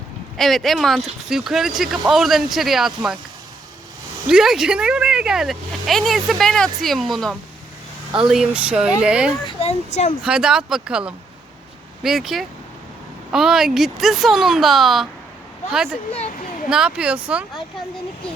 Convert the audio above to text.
Evet, en mantıklısı yukarı çıkıp oradan içeriye atmak. Rüya gene oraya geldi. En iyisi ben atayım bunu. Alayım şöyle. Ben atacağım. Hadi at bakalım. Bir, iki. Aa, gitti sonunda. Hadi. Şimdi ne yapıyorum? Ne yapıyorsun? Arkam dönük.